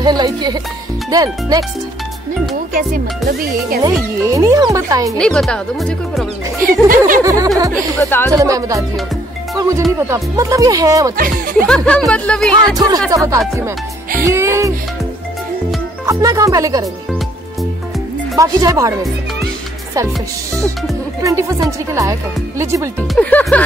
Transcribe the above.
Like ये। Then next. नहीं वो कैसे, मतलब ये कैसे? नहीं ये नहीं हम बताएंगे। नहीं बता दो, मुझे कोई प्रॉब्लम नहीं। बता दो। चलो मैं बताती हूँ, पर मुझे नहीं पता, मतलब ये है, मतलब ये। हाँ थोड़ा सा बताती हूँ मैं। ये अपना काम पहले करेंगे, बाकी जाए भाड़ में। Selfish, 21st century के लायक है, एलिजिबिलिटी।